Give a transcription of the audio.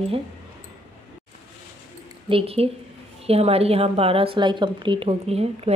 है। देखिए ये हमारी यहाँ 12 सिलाई कंप्लीट हो गई है।